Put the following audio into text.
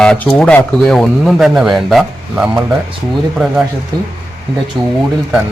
ചൂടാക്കുകയോ ഒന്നും തന്നെ വേണ്ട. നമ്മളുടെ സൂര്യപ്രകാശത്തിന്റെ ചൂടിൽ തന്നെ.